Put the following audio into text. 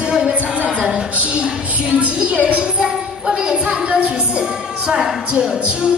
最后一位参赛者许吉元先生为我们演唱歌曲是《蒜酒秋》。